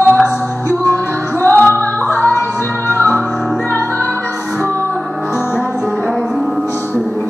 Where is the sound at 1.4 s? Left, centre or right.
Left.